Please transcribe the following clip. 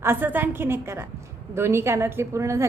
असंच आणखीन एक करा. दोन्ही कानातली पूर्ण झाली.